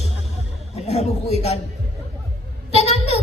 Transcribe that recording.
หันหน้ามาคุยกัน จะนับหนึ่ง